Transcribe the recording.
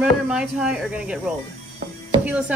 Runner Mai Tai are going to get rolled. Tequila.